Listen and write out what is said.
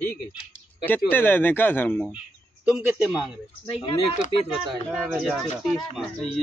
ठीक है। कितने दे दें का सर मोल? तुम कितने मांग रहे? हमने 130 बताए। 130 मांग रहे।